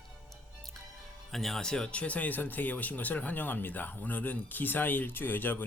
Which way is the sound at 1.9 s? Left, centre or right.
Left.